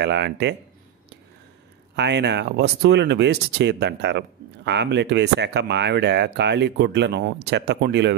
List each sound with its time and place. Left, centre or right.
0.0 s speech: right
2.0 s speech: right